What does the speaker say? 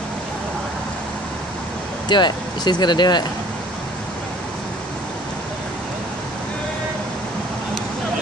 Do it. She's gonna do it.